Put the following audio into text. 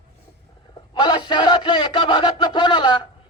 मला शहरातल्या एका भागातनं फोन आला.